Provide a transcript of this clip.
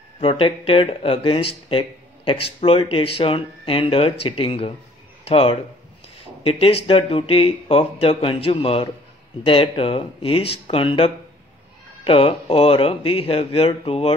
Protected against exploitation and cheating. Third, it is the duty of the consumer that his conduct or behavior toward